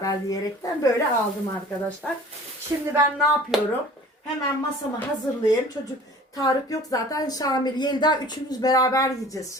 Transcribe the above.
Diyerekten böyle aldım arkadaşlar. Şimdi ben ne yapıyorum? Hemen masamı hazırlayayım. Çocuk Tarık yok zaten. Şamil, Yelda üçümüz beraber yiyeceğiz.